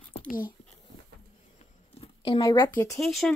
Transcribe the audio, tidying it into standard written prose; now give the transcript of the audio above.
Yeah. In my reputation